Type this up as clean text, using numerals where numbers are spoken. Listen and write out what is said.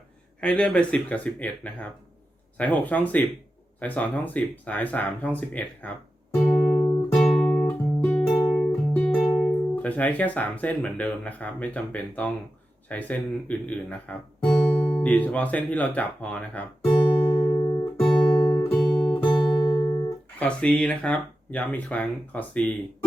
ให้เลื่อนไป 10 กับ 11 นะครับ สาย 6 ช่อง 10 สาย 2 ช่อง 10 สาย 3 ช่อง 11 ครับ จะใช้แค่ 3 เส้นเหมือนเดิมนะครับ ไม่จำเป็นต้องใช้เส้นอื่นๆนะครับ ดีดเฉพาะเส้นที่เราจับพอนะครับ คอร์ด C นะครับ ย้ำอีกครั้งคอร์ด C